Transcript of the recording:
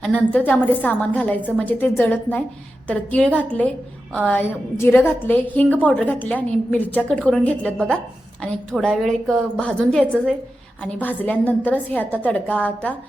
आणि नंतर त्यामध्ये सामान घालायचं, म्हणजे ते जळत नाही. तर तीळ घातले, जिरं घातले, हिंग पावडर घातले आणि मिरच्या कट करून घेतल्यात बघा. आणि थोडा वेळ एक भाजून द्यायचं आहे आणि भाजल्यानंतरच हे आता तडका आता.